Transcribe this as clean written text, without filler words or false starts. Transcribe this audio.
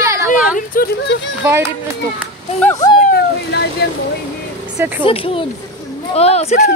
Vai rim lutuk. Sethlun. Oh, sethlun.